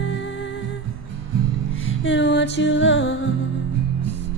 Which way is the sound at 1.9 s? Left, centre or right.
Left.